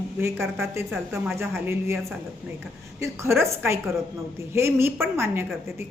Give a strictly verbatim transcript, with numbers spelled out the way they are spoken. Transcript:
हे करतात ते चालतं, माझ्या हालेलुया चालत नाही का? ती खरंच काही करत नव्हती, हे मी पण मान्य करते. ती.